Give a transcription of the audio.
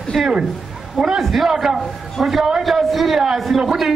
Iwe unoziva ka kuti waita serious nokuti.